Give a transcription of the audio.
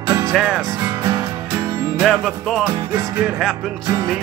A task. Never thought this could happen to me.